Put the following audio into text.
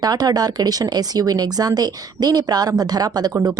Tata dark edition SUV నెక్సాన్దే. దీని ప్రారంభ ధర 11.